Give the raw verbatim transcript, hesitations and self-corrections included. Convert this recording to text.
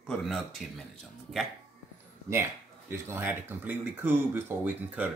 Put another ten minutes on, okay? Now, it's gonna have to completely cool before we can cut it.